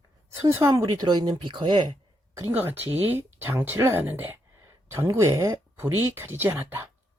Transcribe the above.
순수한 물이 들어있는 비커에 그림과 같이 장치를 하였는데 전구에 불이 켜지지 않았다.